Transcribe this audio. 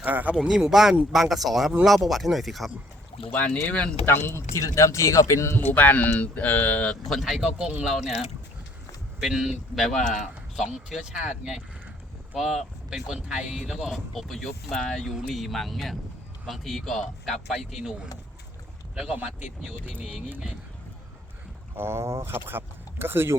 ครับผมนี่หมู่บ้านบางกระสอครับลุงเล่าประวัติให้หน่อยสิครับ หมู่บ้านนี้มันตั้งที่เดิมทีก็เป็นหมู่บ้าน คนไทยก็ก้งเราเนี่ย เป็นแบบว่าสองเชื้อชาติไง เพราะเป็นคนไทยแล้วก็อพยพมาอยู่นี่มั่งเนี่ย บางทีก็กลับไปที่นู่น แล้วก็มาติดอยู่ที่นี่อย่างงี้ไง อ๋อครับครับก็คืออยู่